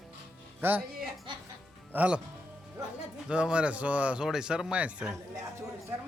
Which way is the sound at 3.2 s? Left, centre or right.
Centre.